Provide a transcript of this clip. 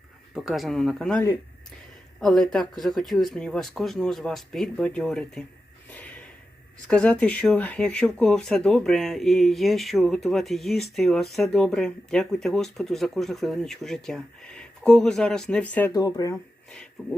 Показано на каналі. Але так захотілося мені вас, кожного з вас, підбадьорити. Сказати, що якщо в кого все добре і є що готувати їсти, у вас все добре, дякуйте Господу за кожну хвилиночку життя. В кого зараз не все добре,